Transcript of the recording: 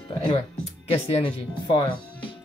But anyway, guess the energy. Fire.